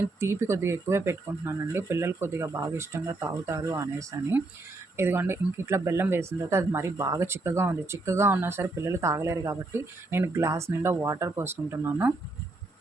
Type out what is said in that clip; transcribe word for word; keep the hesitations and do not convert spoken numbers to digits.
తీపి కొద్దిగా ఎక్కువే పెట్టుకుంటున్నానండి, పిల్లలు కొద్దిగా బాగా ఇష్టంగా తాగుతారు అనేసి అని. ఇదిగోండి, ఇంక ఇట్లా బెల్లం వేసిన తర్వాత అది మరీ బాగా చిక్కగా ఉంది. చిక్కగా ఉన్నా సరే పిల్లలు తాగలేరు కాబట్టి నేను గ్లాస్ నిండా వాటర్ పోసుకుంటున్నాను.